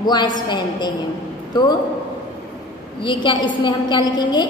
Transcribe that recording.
Boys पहनते हैं। तो ये क्या, इसमें हम क्या लिखेंगे?